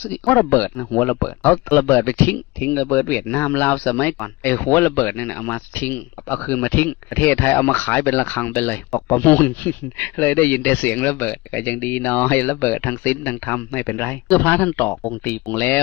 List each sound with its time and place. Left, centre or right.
0.0 s speech: left